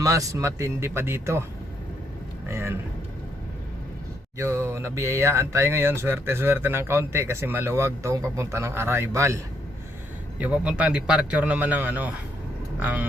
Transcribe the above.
Mas matindi pa dito. Ayan. Medyo nabiyayaan tayo ngayon, swerte-swerte ng kaunti kasi maluwag tong papunta ng arrival. Yung papuntang departure naman ng ano, ang